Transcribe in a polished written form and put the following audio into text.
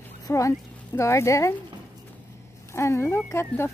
Front garden. And look at the